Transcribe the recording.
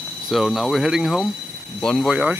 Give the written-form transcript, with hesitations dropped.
So now we're heading home. Bon voyage.